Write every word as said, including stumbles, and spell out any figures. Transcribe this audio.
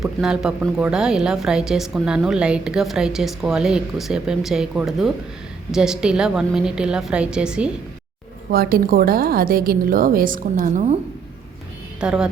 పుట్నాల పప్పును కూడా ఇలా ఫ్రై చేసుకున్నాను. లైట్గా ఫ్రై చేసుకోవాలి, ఎక్కువసేపు ఏం చేయకూడదు. జస్ట్ ఇలా వన్ మినిట్ ఇలా ఫ్రై చేసి వాటిని కూడా అదే గిన్నెలో వేసుకున్నాను. తర్వాత.